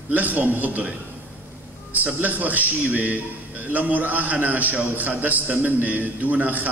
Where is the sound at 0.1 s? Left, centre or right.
Right.